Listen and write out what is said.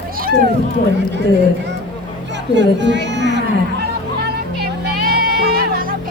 เจอทุกคนเกิด เจอทุกชาติ